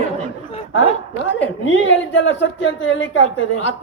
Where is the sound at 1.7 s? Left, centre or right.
Left.